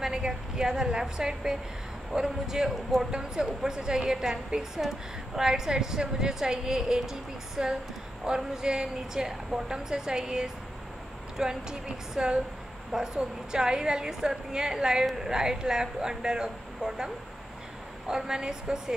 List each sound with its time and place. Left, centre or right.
0.0 s a woman's voice: centre